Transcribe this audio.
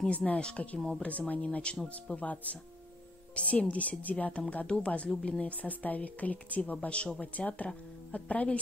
Не знаешь, каким образом они начнут сбываться. В 1979 году возлюбленные в составе коллектива Большого театра отправились.